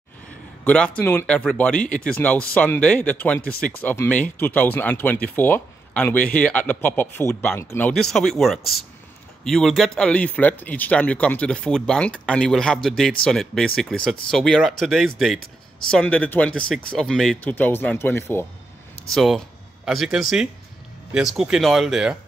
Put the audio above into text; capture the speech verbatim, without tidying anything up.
Good afternoon, everybody. It is now Sunday, the twenty-sixth of May, two thousand twenty-four, and we're here at the Pop-Up Food Bank. Now, this is how it works. You will get a leaflet each time you come to the food bank, and you will have the dates on it, basically. So, so we are at today's date, Sunday, the twenty-sixth of May, two thousand twenty-four. So, as you can see, there's cooking oil there.